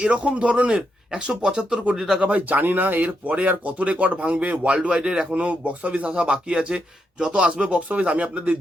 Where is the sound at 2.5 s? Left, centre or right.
Right.